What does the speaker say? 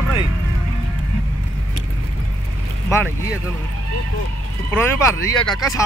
بن گئی ایہدے نال۔ اپروں وی بھر رہی آ کاکا۔